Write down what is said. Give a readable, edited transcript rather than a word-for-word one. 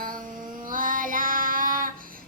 Mangala.